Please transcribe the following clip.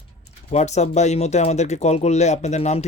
WhatsApp বা ইমোতে আমাদেরকে কল করলে আপনাদের নাম।